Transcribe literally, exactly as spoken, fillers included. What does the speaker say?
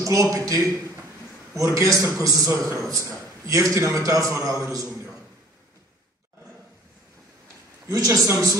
Uklopiti u orkestar koji se zove Hrvatska. Jeftina metafora, ali razumljiva. Jučer sam